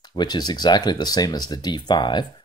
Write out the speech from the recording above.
which is exactly the same as the D5.